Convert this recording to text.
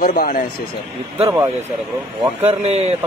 ఎవరు బాగా డాన్స్ చేశారు? ఇద్దరు బాగా చేశారు బ్రో. ఒకరిని.